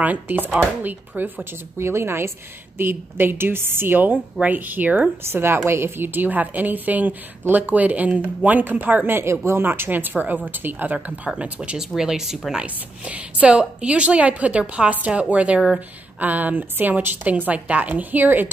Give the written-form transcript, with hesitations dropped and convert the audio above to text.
These are leakproof, which is really nice. They do seal right here, so that way if you do have anything liquid in one compartment, it will not transfer over to the other compartments, which is really super nice. So usually I put their pasta or their sandwich, things like that in here. It